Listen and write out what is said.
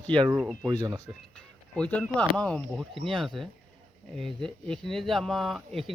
কি আৰু প্ৰয়োজন আছে? প্ৰয়োজনটো আমাৰ বহুতখিনিয়ে আছে। এই যে এইখিনি যে আমাৰ এইখিনি।